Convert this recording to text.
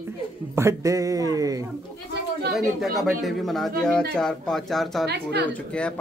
Birthday. भाई नित्या का birthday भी मना दिया, 4 साल पूरे हो चुके हैं।